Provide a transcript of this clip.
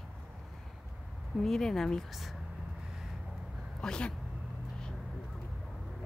Miren, amigos. Oigan.